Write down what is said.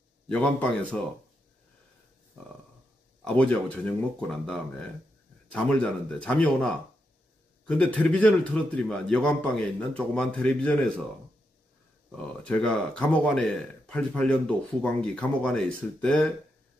여관방에서 아버지하고 저녁 먹고 난 다음에 잠을 자는데 잠이 오나? 근데 텔레비전을 틀었더니만 여관방에 있는 조그만 텔레비전에서 제가 감옥 안에 88년도 후반기 감옥 안에 있을 때